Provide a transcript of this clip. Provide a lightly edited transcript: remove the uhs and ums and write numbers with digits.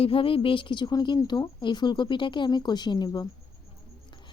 এইভাবেই বেশ কিছুক্ষণ কিন্তু এই ফুলকপিটাকে আমি কষিয়ে নেব।